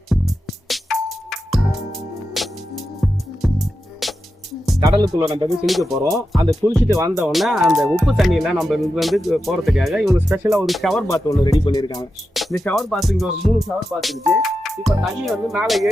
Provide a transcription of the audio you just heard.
கடலுக்குள்ள நம்ம போய் குளிக்க போகிறோம். அந்த குளிச்சுட்டு வந்த உடனே அந்த உப்பு தண்ணியெல்லாம் நம்ம இங்க வந்து போகிறதுக்காக இவங்க ஸ்பெஷலாக ஒரு ஷவர் பாத் ஒன்று ரெடி பண்ணியிருக்காங்க. இந்த ஷவர் பாத் இங்கே ஒரு 3 ஷவர் பாத் இருக்கு. இப்போ தண்ணி வந்து மேலே.